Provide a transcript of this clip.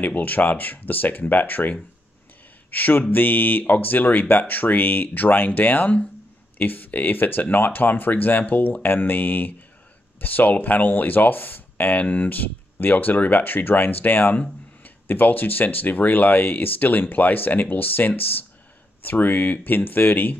It will charge the second battery. Should the auxiliary battery drain down, if it's at night time, for example, and the solar panel is off and the auxiliary battery drains down, the voltage sensitive relay is still in place and it will sense through pin 30.